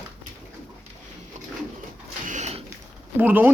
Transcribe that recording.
Burada.